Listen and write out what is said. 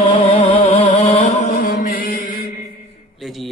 ले जी।